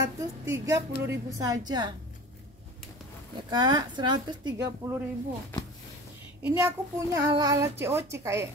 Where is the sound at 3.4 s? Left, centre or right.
Centre.